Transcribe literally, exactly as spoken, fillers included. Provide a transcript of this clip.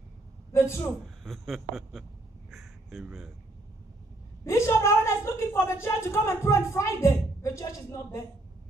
The truth. Amen. Bishop Larona is looking for the church to come and pray on Friday. The church is not there.